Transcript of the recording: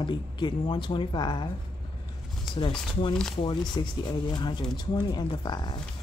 Be getting 125. So that's 20, 40, 60, 80, 120, and the 5.